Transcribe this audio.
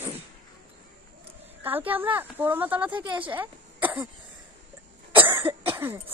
কালকে আমরা পোড়ামাতলা থেকে এসে।